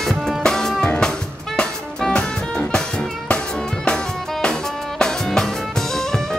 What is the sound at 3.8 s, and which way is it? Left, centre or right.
Music, centre.